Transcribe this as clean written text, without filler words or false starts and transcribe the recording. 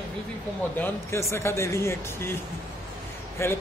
Vive incomodando porque essa cadeirinha aqui, ela é